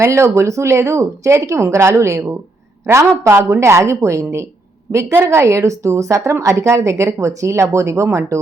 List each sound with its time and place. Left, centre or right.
0.0 s a woman's voice: right